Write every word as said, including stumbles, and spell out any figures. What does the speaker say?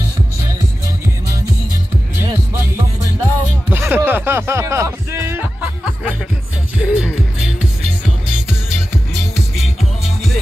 Jest, masz do pedału.